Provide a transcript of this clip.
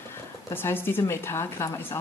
Das heißt, diese Metallklammer ist auch